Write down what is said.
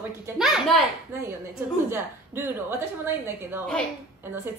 化けキャッチ。ない。ないよね。ちょっとじゃあルールを、私もないんだけど、はい。説